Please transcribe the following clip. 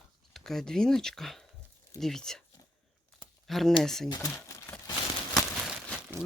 Така двіночка. Дивіться, гарнесенька.